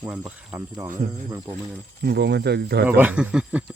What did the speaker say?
วันบักขามพี่น้องเอ้ยเบิ่งโปรมือนะ บ่มันจะถอด เอาบ่